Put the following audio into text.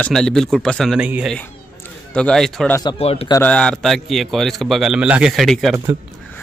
Personally बिल्कुल पसंद नहीं है। तो गाइस थोड़ा सपोर्ट करो यार, ताकि एक और इसके बगल में लाके खड़ी कर दूँ।